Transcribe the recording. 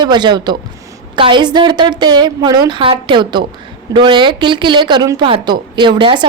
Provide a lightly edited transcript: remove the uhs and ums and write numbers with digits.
बजावतो. काळीज धडधडते म्हणून हात ठेवतो. डोळे किलकिले करून पाहतो. एवढ्या.